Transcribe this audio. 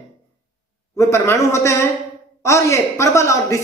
वे परमाणु होते हैं और ये प्रबल और।